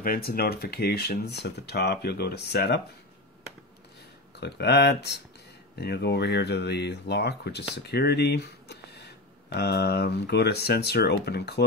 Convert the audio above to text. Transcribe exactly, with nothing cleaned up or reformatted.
Events and notifications at the top, you'll go to setup. Click that. Then you'll go over here to the lock, which is security. Um, go to sensor open and close.